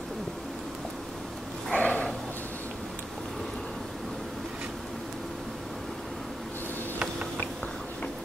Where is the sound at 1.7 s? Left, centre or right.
Left.